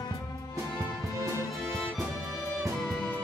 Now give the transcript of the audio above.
(no speech)